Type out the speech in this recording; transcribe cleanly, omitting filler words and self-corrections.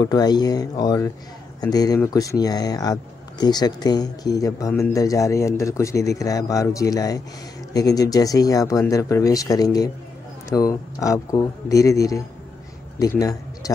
Photo आई है और अंधेरे में कुछ नहीं आया है। आप देख सकते हैं कि जब हम अंदर जा रहे हैं अंदर कुछ नहीं दिख रहा है, बाहर उजेला है, लेकिन जब जैसे ही आप अंदर प्रवेश करेंगे तो आपको धीरे-धीरे दिखना।